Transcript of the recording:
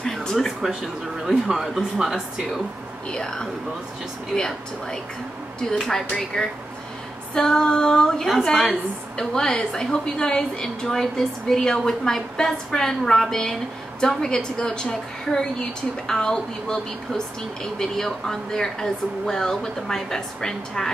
Those questions were really hard, those last two. Yeah. We both just made We have to like do the tiebreaker. So yeah, guys, it was. I hope you guys enjoyed this video with my best friend Robin. Don't forget to go check her YouTube out. We will be posting a video on there as well with the My Best Friend tag.